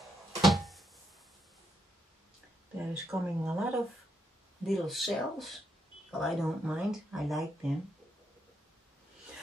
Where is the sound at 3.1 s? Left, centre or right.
Centre.